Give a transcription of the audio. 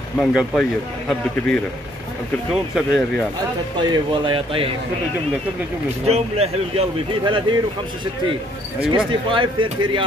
منقل طيب، حبة كبيرة. الكرتون 70 ريال. انت الطيب والله يا طيب. كله جملة، كله جملة. جملة يا حبيب قلبي، في 30 و65. أيوة. 65 30 ريال.